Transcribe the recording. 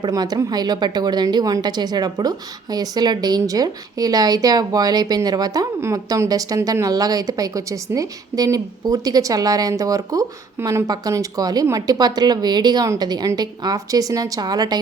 మాత్రం హైలో పెట్టకూడదండి వంట చేసేటప్పుడు, అసలు డేంజర్. ఇలా అయితే బాయిల్ అయిపోయిన తర్వాత మొత్తం డస్ట్ అంతా నల్లగా అయితే పైకి వచ్చేసింది. దీన్ని పూర్తిగా చల్లారేంత వరకు మనం పక్కన ఉంచుకోవాలి. మట్టి పాత్రలో వేడిగా ఉంటుంది, అంటే ఆఫ్ చేసిన చాలా టైం.